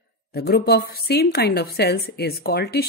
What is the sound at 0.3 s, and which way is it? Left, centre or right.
A woman's voice, left.